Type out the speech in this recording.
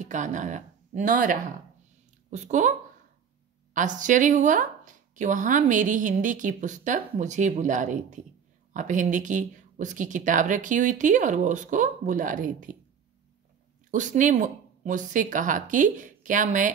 ठिकाना न रहा। उसको आश्चर्य हुआ कि वहाँ मेरी हिंदी की पुस्तक मुझे बुला रही थी। वहाँ पे हिंदी की उसकी किताब रखी हुई थी और वो उसको बुला रही थी। उसने मुझसे कहा कि क्या मैं